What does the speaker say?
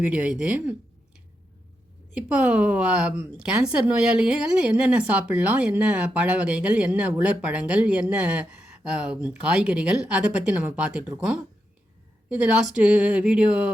Video இது. இப்போது cancer நோயாளிகள் என்னென்ன சாப்பிட்லாம், என்ன பழ வகைகள், என்ன உலர்பழங்கள், என்ன காய்கறிகள், அதை பற்றி நம்ம பார்த்துட்ருக்கோம். இது லாஸ்ட்டு வீடியோ.